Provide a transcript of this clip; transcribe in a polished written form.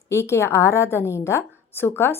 ಈಕೆಯ ಆರಾಧನೆಯಿಂದ ಸುಖ.